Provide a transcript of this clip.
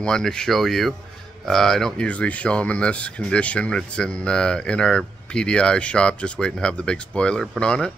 Wanted to show you. I don't usually show them in this condition. It's in our PDI shop, just waiting to have the big spoiler put on it.